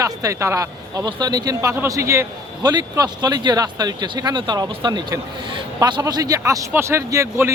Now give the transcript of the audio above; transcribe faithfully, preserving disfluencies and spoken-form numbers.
রাস্তায় তারা অবস্থান নিচ্ছেন। পাশাপাশি যে Holy Cross college যে রাস্তা রয়েছে, সেখানেও তারা অবস্থান নিচ্ছেন। পাশাপাশি যে আশপাশের যে গলি।